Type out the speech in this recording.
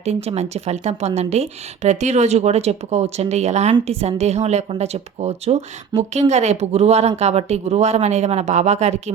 పఠించి మంచి ఫలితం పొందండి. ప్రతిరోజు కూడా చెప్పుకోవచ్చండి, ఎలాంటి సందేహం లేకుండా చెప్పుకోవచ్చు. ముఖ్యంగా రేపు గురువారం కాబట్టి గురువారం అనేది మన బాబా గారికి.